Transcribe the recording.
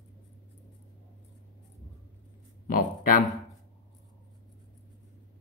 100.